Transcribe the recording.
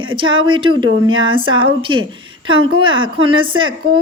အခြားဝတ္ထုတိုများစာအုပ်ဖြင့်1979။